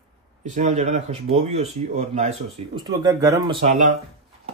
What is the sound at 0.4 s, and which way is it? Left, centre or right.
Speech, right.